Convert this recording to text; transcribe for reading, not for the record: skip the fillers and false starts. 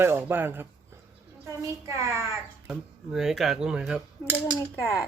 อะไรออกบ้างครับ มันจะมีกาก ไหนกากตรงไหนครับ มันก็จะมีกาก